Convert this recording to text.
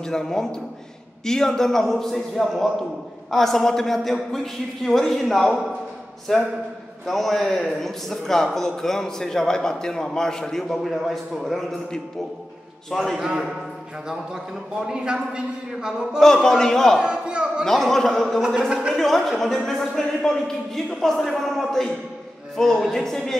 Dinamômetro e andando na rua pra vocês verem a moto. Ah, essa moto também tem o Quick Shift original, certo? Então não precisa ficar colocando, você já vai batendo uma marcha ali, o bagulho já vai estourando, dando pipoco. Só alegria. Já dá um toque no Paulinho, já no vídeo. Falou, Paulinho. Ô, Paulinho, ó. Aqui, ó, Paulinho. Não, eu mandei mensagem pra ele ontem, eu mandei mensagem pra ele: Paulinho, que dia que eu posso estar levando a moto aí? Falou, o dia que você vier.